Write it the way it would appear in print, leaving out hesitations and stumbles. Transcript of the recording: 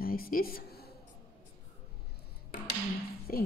Dices. I think.